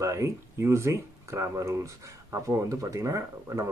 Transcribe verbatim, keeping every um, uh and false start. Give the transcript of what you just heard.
By using Cramer rules. அப்போது வந்து பார்த்தீங்கன்னா நம்ம.